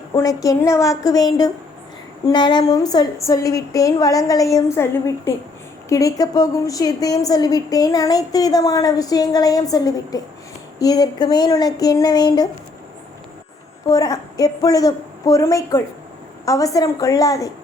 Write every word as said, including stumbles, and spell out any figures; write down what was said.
உனக்கு என்ன வாக்கு வேண்டும்? நலமும் சொல் சொல்லிவிட்டேன், வளங்களையும் சொல்லிவிட்டேன், கிடைக்கப் போகும் விஷயத்தையும் சொல்லிவிட்டேன், அனைத்து விதமான விஷயங்களையும் சொல்லிவிட்டேன். இதற்கு மேல் உனக்கு என்ன வேண்டும்? பொறா எப்பொழுதும் பொறுமை கொள், அவசரம் கொள்ளாதே.